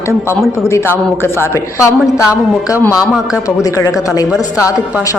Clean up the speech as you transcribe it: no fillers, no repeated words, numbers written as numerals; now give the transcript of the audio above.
பம்மல் பகுதி தமுமுக சார்பில் பம்மல் தமுமுக மாமக பகுதி கழக தலைவர் சாதிக் பாஷா.